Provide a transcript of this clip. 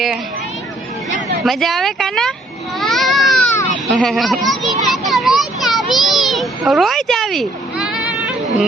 મજા આવે કાના? રોજ આવી.